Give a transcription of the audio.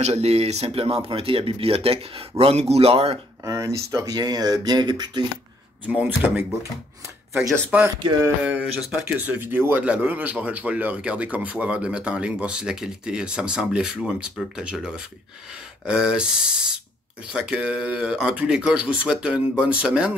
Je l'ai simplement emprunté à la bibliothèque. Ron Goulart, un historien bien réputé du monde du comic book. Fait que j'espère que cette vidéo a de l'allure. Je vais le regarder comme faut avant de le mettre en ligne, voir si la qualité, ça me semblait flou un petit peu, peut-être je le referai. Fait que, en tous les cas, je vous souhaite une bonne semaine.